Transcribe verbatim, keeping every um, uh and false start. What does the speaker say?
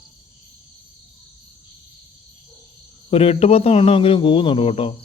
ഒരു എട്ട് പത്തോ എണ്ണമെങ്കിലും കൂവുന്നുണ്ട് കേട്ടോ.